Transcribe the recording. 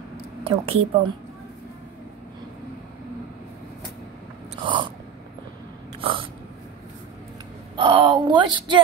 They'll keep them. Oh, what's the